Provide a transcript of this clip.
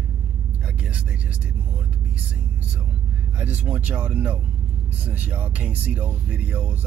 I guess they just didn't want it to be seen. So I just want y'all to know, since y'all can't see those videos.